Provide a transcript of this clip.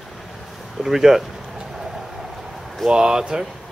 What do we got? Water.